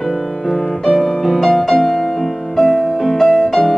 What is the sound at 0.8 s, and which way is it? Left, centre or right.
Music, centre.